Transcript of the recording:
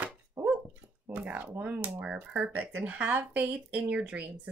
Ooh, we got one more. Perfect. And have faith in your dreams.